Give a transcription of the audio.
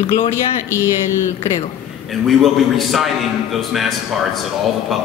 Gloria y el Credo. And we will be reciting those Mass parts at all the public.